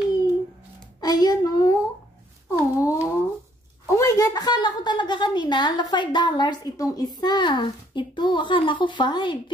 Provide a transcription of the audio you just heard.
Ayan, oh. Oh. Oh my God, akala ko talaga kanina, $5 itong isa. Ito, akala ko 5.